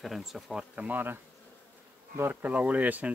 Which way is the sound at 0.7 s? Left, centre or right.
Right.